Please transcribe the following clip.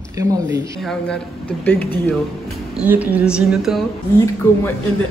Helemaal leeg. Dan gaan we naar de big deal. Hier, jullie zien het al. Hier komen we in de